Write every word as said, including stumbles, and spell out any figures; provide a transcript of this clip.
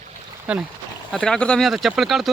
का नाही? आता काय करतो आम्ही, आता चप्पल काढतो.